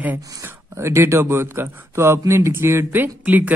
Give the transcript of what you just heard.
है date of birth का, तो आपने डिक्लेयर्ड पे क्लिक।